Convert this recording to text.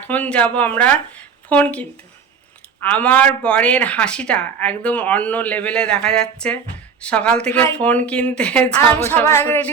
এখন যাব আমরা ফোন কিনতে। আমার বরের হাসিটা একদম অন্য লেভেলে দেখা যাচ্ছে। সকাল থেকে ফোন কিনতে যাবো। সবার আগে।